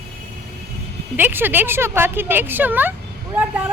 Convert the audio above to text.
দেখছো দেখছো পাখি দেখছো মা? ওরা।